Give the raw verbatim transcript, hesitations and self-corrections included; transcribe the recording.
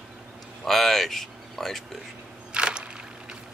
Nice, nice fish.